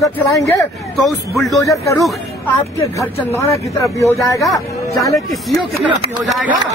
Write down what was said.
चलाएंगे तो उस बुलडोजर का रुख आपके घर चंदाना की तरफ भी हो जाएगा, जाले की सीओ की तरफ भी हो जाएगा।